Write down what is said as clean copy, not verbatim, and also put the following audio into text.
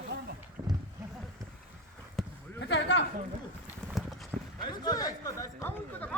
됐다 됐다.